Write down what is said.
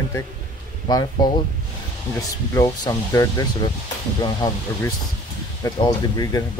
Intake manifold. You just blow some dirt there so that you don't have a risk that all debris gonna